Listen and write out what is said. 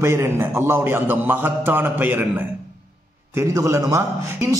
பெயர் என்ன? அல்லாஹ்வுடைய அந்த மகத்தான பெயர் என்ன தெரிந்து கொள்ளணுமா?